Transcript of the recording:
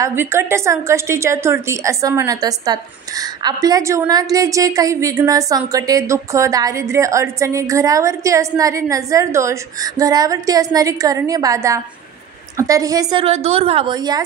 विकट संकष्टी चतुर्थी असं म्हणत असतात. आपल्या जीवनातले जे काही विघ्न, संकटे, दुःख, दारिद्र्य, अडचणी, घरावरती असणारी नजरदोष, घरावरती असणारी करणी बाधा, तर हे सर्व दूर व्हावं. या.